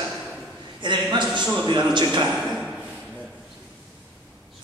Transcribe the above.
Ed è rimasto solo Milano Centrale.